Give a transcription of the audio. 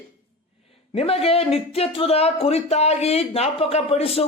ನಿಮಗೆ ನಿತ್ಯತ್ವದ ಕುರಿತಾಗಿ ಜ್ಞಾಪಕಪಡಿಸುವ.